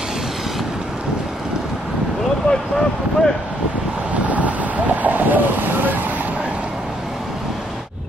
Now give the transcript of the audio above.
Well, I'm like time for.